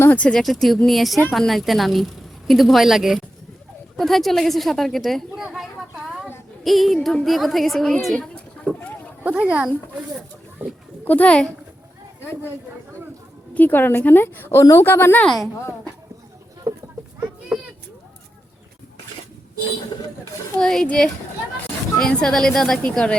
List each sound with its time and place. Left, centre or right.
0.1 s speech: centre
0.3 s a woman's voice: centre
6.7 s a woman's voice: centre
8.7 s speech: centre
9.2 s speech: centre
11.0 s a child's voice: left
13.5 s a woman's voice: left
16.7 s a sound: right
17.5 s a sound: centre
20.6 s a woman's voice: centre